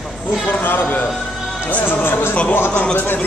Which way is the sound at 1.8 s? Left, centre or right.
Left.